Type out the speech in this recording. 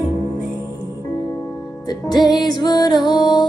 Me, the days would all.